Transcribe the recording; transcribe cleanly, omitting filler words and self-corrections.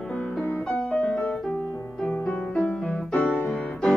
(no speech)